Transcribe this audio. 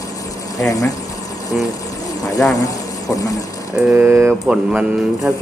แพงไหม อืม หายากไหมผลมันอะ เออผลมันถ้า